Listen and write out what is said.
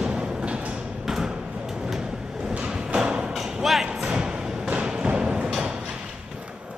Wet.